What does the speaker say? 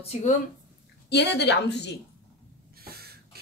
지금 얘네들이 암수지.